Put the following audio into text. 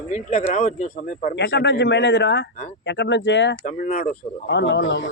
మీ ఇంట్లోకి రావచ్చు స్వామి, పర్మిషన్. ఎక్కడి నుంచి మేనేజరా? ఎక్కడి నుంచి? తమిళనాడు వస్తారు. అవును.